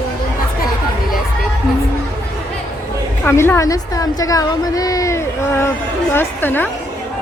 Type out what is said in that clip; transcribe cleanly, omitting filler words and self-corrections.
2-2 तास खाली थांबलेले असते. आम्ही लहान असताना आमच्या गावामध्ये असतं ना.